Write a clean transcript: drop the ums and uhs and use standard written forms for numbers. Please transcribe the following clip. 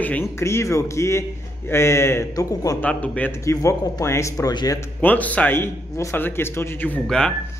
Incrível aqui, tô com o contato do Beto aqui, vou acompanhar esse projeto. Quando sair, vou fazer questão de divulgar.